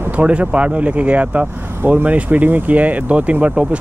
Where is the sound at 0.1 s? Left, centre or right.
Right.